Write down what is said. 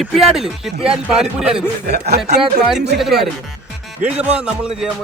ഷിപ്പ്യാർഡിൽ പാനിപ്പൂരിയായിരുന്നു. Shipyard panipuri കച്ചവടമായിരുന്നു. Guys, അപ്പോൾ നമ്മൾ ചെയ്യാൻ.